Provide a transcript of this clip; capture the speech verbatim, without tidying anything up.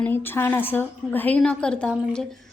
आणि छान असं घाई न करता म्हणजे.